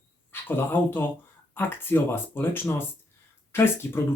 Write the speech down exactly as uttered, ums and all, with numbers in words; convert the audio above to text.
Škoda Auto, akcjowa społeczność, czeski producent.